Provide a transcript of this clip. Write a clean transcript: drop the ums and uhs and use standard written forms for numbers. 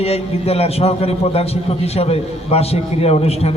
এই বিদ্যালয়ের সহকারী প্রধান শিক্ষক হিসাবে বার্ষিক ক্রীড়া অনুষ্ঠান।